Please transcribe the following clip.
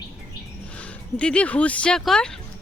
দিদি হুস যা কর।